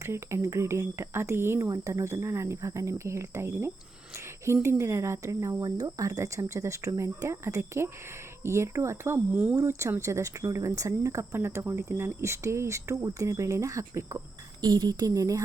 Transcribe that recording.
Secret ingredient ಅದು ಏನು ಅಂತ ಅನ್ನೋದನ್ನು ನಾನು ಇವಾಗ ನಿಮಗೆ ಹೇಳ್ತಾ ಇದ್ದೀನಿ. ಹಿಂದಿನ ದಿನ ರಾತ್ರಿ ನಾವು ಒಂದು ಅರ್ಧ ಚಮಚದಷ್ಟು ಮೆಂತ್ಯ, ಅದಕ್ಕೆ 2 ಅಥವಾ 3 ಚಮಚದಷ್ಟು, ನೋಡಿ ಒಂದು ಸಣ್ಣ ಕಪ್ಪನ್ನು ತೊಗೊಂಡಿದ್ದೀನಿ ನಾನು, ಇಷ್ಟೇ ಇಷ್ಟು ಉದ್ದಿನ ಬೇಳೆನ ಹಾಕಬೇಕು. ಈ ರೀತಿ ನೆನೆ.